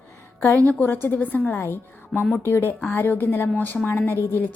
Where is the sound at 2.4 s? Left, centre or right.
Left.